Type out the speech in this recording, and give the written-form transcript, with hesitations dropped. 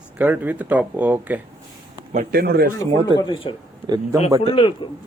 Skirt with top, okay. ಬಟ್ಟೆ ನೋಡ್ರಿ ಎಷ್ಟು ಸ್ಮೂತ್. ಫರ್ನಿಚರ್. ಎಕ್ದಮ್ ಬಟ್ಟೆ. ಫುಲ್.